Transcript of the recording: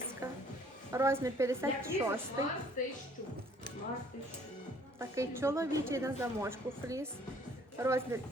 Розмір 56. Мартищук. Такий чоловічий на замочку фліс. Розмір.